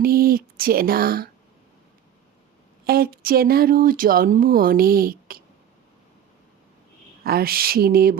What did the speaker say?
অনেক চেনা, এক চেনারও জন্ম অনেক। আশ্বিনে।